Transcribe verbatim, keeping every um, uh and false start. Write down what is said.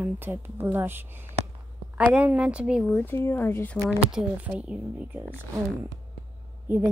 Type of blush. I didn't meant to be rude to you. I just wanted to fight you because um you've been.